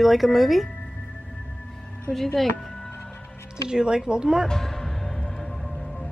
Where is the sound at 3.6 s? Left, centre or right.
Centre.